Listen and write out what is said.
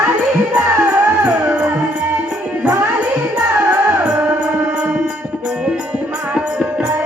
झाली ग, झाली ग.